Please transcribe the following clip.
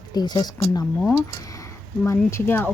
తీసేసుకున్నాము మంచిగా.